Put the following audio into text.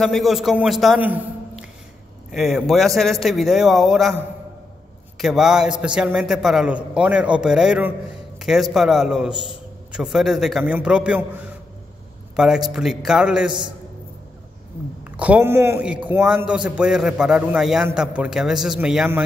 Amigos, ¿cómo están? Voy a hacer este video ahora que va especialmente para los owner operator, que es para los choferes de camión propio, para explicarles cómo y cuándo se puede reparar una llanta, porque a veces me llaman.